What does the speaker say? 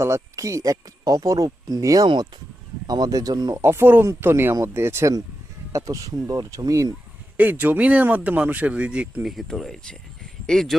তাআলা কি এক অপরূপ নিয়ামত আমাদের জন্য, অফুরন্ত নিয়ামত দিয়েছেন। এত সুন্দর জমিন, এই জমিনের মধ্যে মানুষের রিজিক নিহিত রয়েছে। এই।